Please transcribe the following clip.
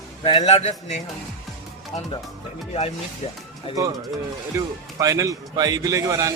എല്ലാവരുടെയും സ്നേഹം ഉണ്ട് എനിക്ക്. I miss. ഇപ്പോ ഒരു ഫൈനൽ ഫൈവിലേക്ക് വരാൻ.